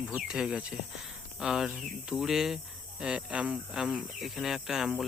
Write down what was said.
ভর্তি হয়ে গেছে। আর দূরে এখানে একটা অ্যাম্বুলেন্স।